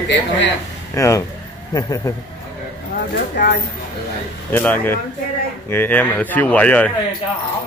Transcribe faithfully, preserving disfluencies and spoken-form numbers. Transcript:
Kịp không ha? Ừ. Được rồi. Vậy là người người em là siêu quậy rồi.